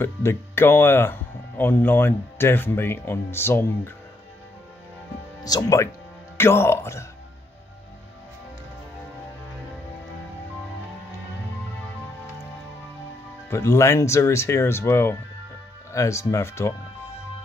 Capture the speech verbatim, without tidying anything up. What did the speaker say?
But the Gaia Online Dev Meet on Zomg. Oh my god! But Lanza is here as well as Mavdot.